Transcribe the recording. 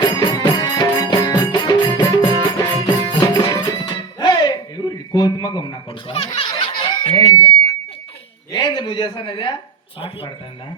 ఏయ్! ఎవరు కోతి మగం నా కొడుకు? ఏంది? ఏంది నువ్వు చేస్తానదే? పాట పాడతానా?